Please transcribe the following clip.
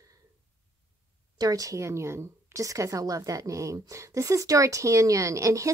D'Artagnan, just because I love that name. This is D'Artagnan, and his